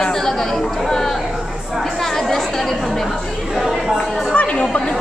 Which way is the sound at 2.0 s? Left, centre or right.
Centre.